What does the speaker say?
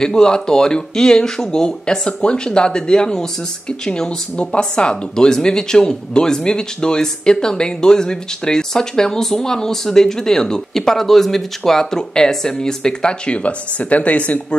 regulatório e enxugou essa quantidade de anúncios que tínhamos no passado. 2021, 2022 e também 2023 só tivemos um anúncio de dividendo. E para 2024 essa é a minha expectativa, 75%